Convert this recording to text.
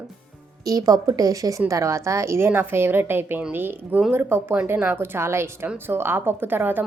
ఈ పప్పు టేస్ట్ చేసిన తర్వాత ఇదే నా ఫేవరెట్ అయిపోయింది. గోంగూర పప్పు అంటే నాకు చాలా ఇష్టం. సో ఆ పప్పు తర్వాత.